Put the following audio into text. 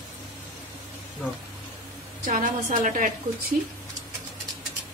চানা মশলাটা অ্যাড করছি।